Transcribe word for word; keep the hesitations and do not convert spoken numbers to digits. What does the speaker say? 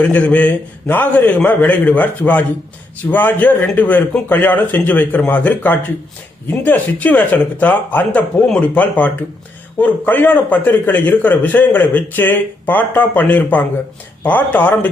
தெரிஞ்சதுமே நாகரிகமா விலகிடுவார் சிவாஜி. சிவாஜியே ரெண்டு பேருக்கும் கல்யாணம் செஞ்சு வைக்கிற மாதிரி காட்சி. இந்த சிச்சுவேஷனுக்கு தான் அந்த பூ முடிப்பால் பாட்டு. ஒரு கல்யாண பத்திரிக்கையில இருக்கிற விஷயங்களை வச்சு பாட்டா பண்ணியிருப்பாங்க. பாட்டு ஆரம்பி.